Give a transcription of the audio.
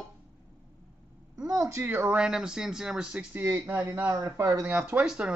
Multi-random CNC number 6899. We're going to fire everything off twice, starting